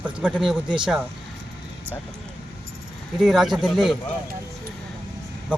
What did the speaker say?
ಪ್ರತಿಭಟನೆಯ ಉದ್ದೇಶ ಇಡೀ ರಾಜ್ಯದಲ್ಲಿ.